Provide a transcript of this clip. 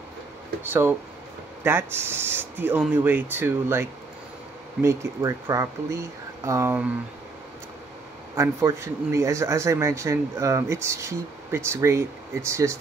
So that's the only way to like make it work properly. Unfortunately, as I mentioned, it's cheap, it's great, it's just